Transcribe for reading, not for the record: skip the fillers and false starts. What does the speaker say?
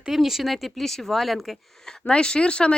Активніші, найтепліші валянки, найширша,